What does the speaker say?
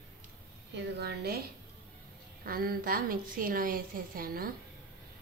ఇదిగోండి, అంతా మిక్సీలో వేసేసాను.